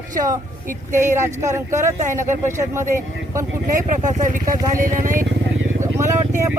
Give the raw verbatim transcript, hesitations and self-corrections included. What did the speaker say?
पक्ष इथे राजकारण करत आहे नगर परिषदमध्ये, पण कुठल्याही प्रकारचा विकास झालेला नाही. मला वाटते ह्या.